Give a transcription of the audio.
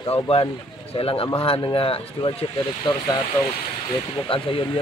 Kauban sa ilang amahan nga stewardship director sa atong kinatibuk-an sa Union.